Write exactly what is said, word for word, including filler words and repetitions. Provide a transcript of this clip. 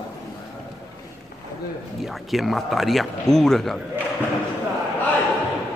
E aqui é mataria pura, galera.